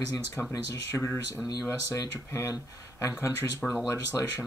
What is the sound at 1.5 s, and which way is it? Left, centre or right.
Speech, left.